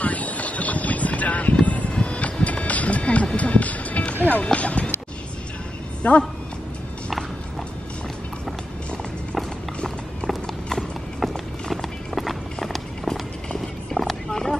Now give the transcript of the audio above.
看一下不错。哎呀，我没想。走。好的。